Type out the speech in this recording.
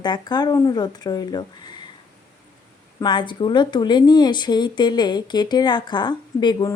দেখার অনুরোধ রইল। মাছগুলো তুলে নিয়ে সেই তেলে কেটে রাখা বেগুন।